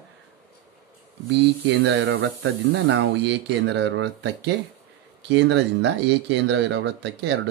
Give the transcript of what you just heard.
B ಕೇಂದ್ರ ಇರೋ ವೃತ್ತದಿಂದ ನಾವು ಎ ಕೇಂದ್ರ ಇರೋ ವೃತ್ತಕ್ಕೆ, ಕೇಂದ್ರದಿಂದ ಎ ಕೇಂದ್ರ ಇರೋ ವೃತ್ತಕ್ಕೆ 2.